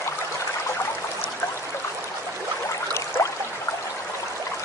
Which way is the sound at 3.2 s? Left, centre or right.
Left.